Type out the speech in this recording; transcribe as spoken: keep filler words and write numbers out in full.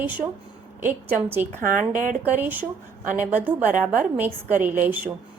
એક ચમચી ખાંડ એડ કરીશું અને બધું બરાબર મિક્સ કરી લઈશું.